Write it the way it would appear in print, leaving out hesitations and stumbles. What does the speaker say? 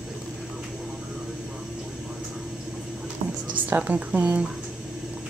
Needs to stop and clean.